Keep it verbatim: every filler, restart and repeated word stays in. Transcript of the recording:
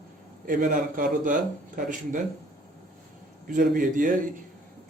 Emirhan Karlıdağ kardeşimden güzel bir hediye.